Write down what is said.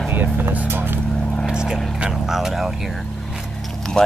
Be it for this one. It's getting kind of loud out here. But